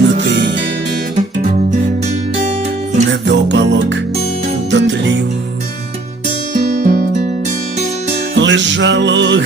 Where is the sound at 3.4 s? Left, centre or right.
Right.